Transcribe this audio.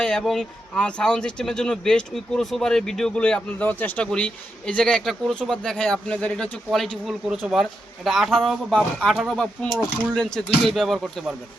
এবং সাউন্ড সিস্টেমের জন্য বেস্ট ওই ক্রসওভারের ভিডিওগুলোই আপনাদের দেওয়ার চেষ্টা করি। এই জায়গায় একটা ক্রসওভার দেখাই আপনাদের, এটা হচ্ছে quality full crossover. এটা 18 বা 15 ফুল রেঞ্জে দুটোই ব্যবহার করতে পারবেন।